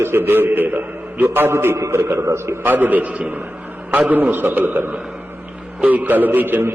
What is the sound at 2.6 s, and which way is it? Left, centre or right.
A man's voice, right.